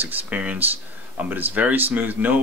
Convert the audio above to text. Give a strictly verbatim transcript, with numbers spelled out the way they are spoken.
Experience, um, but it's very smooth, no